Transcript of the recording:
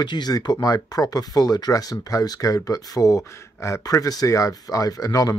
I'd usually put my proper full address and postcode, but for privacy, I've anonymised.